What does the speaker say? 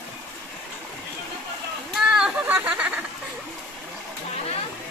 No.